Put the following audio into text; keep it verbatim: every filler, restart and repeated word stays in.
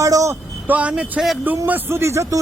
તો આને છેક ડુમસ સુધી જતું.